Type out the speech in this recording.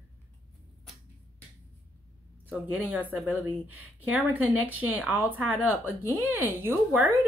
So getting your stability, caring connection all tied up. Again, you're worried.